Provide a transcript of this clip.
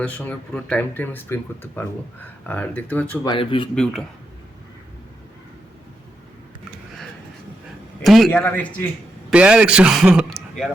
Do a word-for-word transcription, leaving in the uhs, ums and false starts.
সঙ্গে পুরো time time spend করতে পারবো। আর দেখতে পাচ্ছ বাইরের ভিউটা। তুমি পেয়ারা দেখছি। পেয়ারা দেখছো? পেয়ারা।